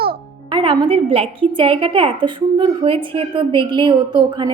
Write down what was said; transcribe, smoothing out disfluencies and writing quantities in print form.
আর আমাদের ব্ল্যাকির জায়গাটা এত সুন্দর হয়েছে, তো দেখলেই ও তো ওখানে।